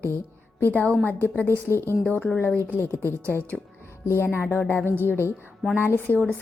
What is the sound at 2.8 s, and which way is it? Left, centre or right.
Speech, left.